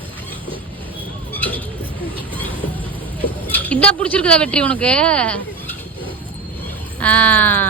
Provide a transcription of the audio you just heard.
இதான் பிடிச்சிருக்குதா வெற்றி உனக்கு? ஆ.